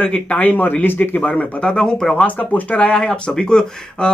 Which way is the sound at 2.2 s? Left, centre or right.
Left.